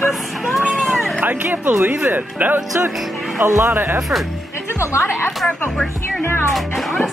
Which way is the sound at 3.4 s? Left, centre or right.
Right.